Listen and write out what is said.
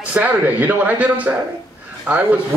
Saturday, you know what I did on Saturday? I was